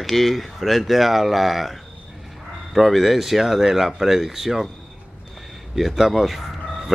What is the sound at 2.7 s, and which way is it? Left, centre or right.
Speech, centre.